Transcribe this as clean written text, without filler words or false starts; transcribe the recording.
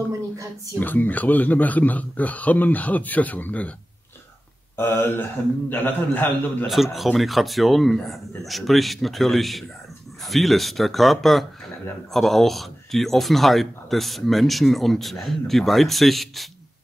Zur Kommunikation spricht natürlich vieles, der Körper, aber auch die Offenheit des Menschen und die Weitsicht.